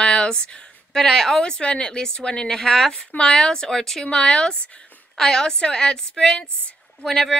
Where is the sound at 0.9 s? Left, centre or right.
Centre.